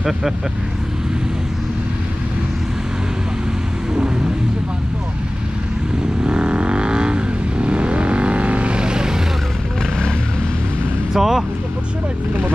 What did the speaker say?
Co?